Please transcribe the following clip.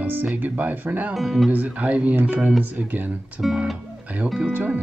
I'll say goodbye for now and visit Ivy and friends again tomorrow. I hope you'll join us.